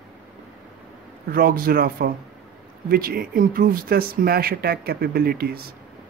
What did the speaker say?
Rock Zurafa, which improves the smash attack capabilities.